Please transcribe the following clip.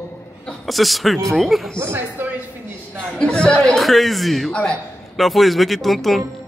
I said sorry, bro. When my storage finished now. Sorry. Crazy. All right. Now phone is making tung tung.